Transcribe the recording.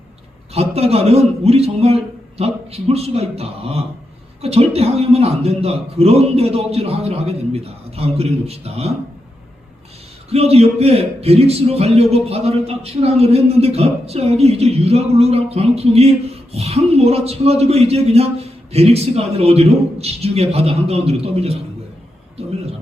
갔다가는 우리 정말 다 죽을 수가 있다. 그러니까 절대 항해하면 안 된다. 그런데도 억지로 항해를 하게 됩니다. 다음 그림 봅시다. 그래가지고 옆에 베닉스로 가려고 바다를 딱 출항을 했는데 갑자기 이제 유라굴로랑 광풍이 확 몰아쳐가지고 이제 그냥 베닉스가 아니라 어디로? 지중해 바다 한가운데로 떠밀려 가는 거예요. 떠밀려 가는.